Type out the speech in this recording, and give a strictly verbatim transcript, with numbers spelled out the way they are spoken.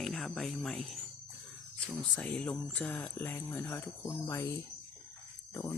นะคะใบใหม่ สงสัยลมจะแรงหน่อยนะคะทุกคนใบ โดน